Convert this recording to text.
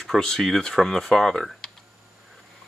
Proceedeth from the Father.